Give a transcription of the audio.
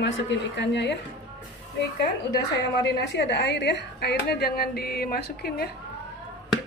Masukin ikannya ya. Ini ikan udah saya marinasi, ada air ya. Airnya jangan dimasukin ya.